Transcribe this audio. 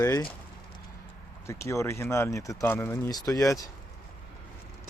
Такі оригінальні титани на ній стоять.